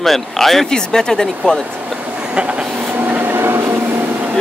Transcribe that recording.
Truth is better than equality.